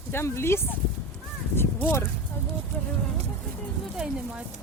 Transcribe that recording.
Йдемо в ліс чи в гори? Або людей немає.